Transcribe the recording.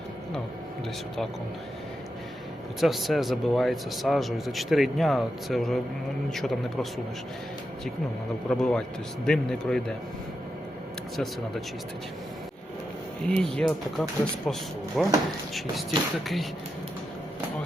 Ну, десь отак он. І це все забивається сажею. За 4 дня це вже, ну, нічого там не просунеш. Тільки, ну, треба пробивати, тобто дим не пройде. Це все треба чистити. І є така приспособа. Чистик такий.